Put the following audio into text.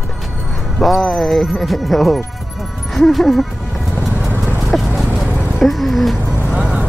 Bye. Oh.